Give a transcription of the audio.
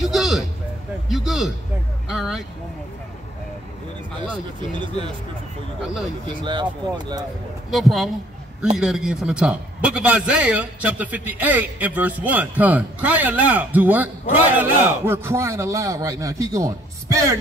You good. You good. All right. I love you, King. I love you, King. Last one. No problem. Read that again from the top. Book of Isaiah, chapter 58 and verse 1. Come. Cry aloud. Do what? Cry aloud. We're crying aloud right now. Keep going. Spare